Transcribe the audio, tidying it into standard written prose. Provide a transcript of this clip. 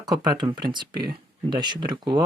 Копетон, в принципі, дещо друкував.